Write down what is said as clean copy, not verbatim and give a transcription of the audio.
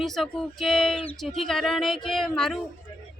શકું કે જેથી કારણે કે મારું.